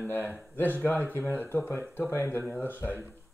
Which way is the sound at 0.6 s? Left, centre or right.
Left.